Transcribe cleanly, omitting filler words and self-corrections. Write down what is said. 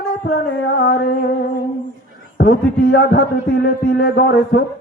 প্রাণে আরে। প্রতিটি আঘাত তিলে তিলে গড়ে।